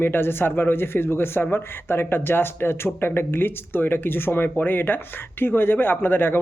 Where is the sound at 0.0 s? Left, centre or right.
Left.